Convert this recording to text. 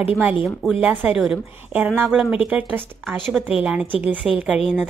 അടിമാലിയും Ullas അരൂരും Ernakulam medical trust ആശുപത്രിയിലാണ് ചികിത്സയിൽ കഴിയുന്നത്.